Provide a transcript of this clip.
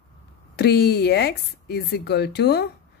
3x is equal to